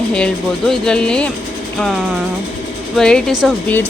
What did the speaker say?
ಹೇಳ್ಬೋದು. ಇದರಲ್ಲಿ varieties of beads.